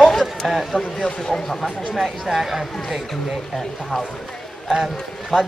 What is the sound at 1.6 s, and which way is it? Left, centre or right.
Speech, centre.